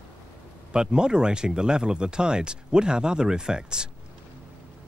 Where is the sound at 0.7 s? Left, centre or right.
Right.